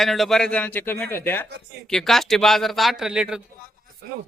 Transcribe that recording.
चॅनलला बऱ्याच जणांचे कमेंट होत्या की काष्टी बाजारात 18 लिटर.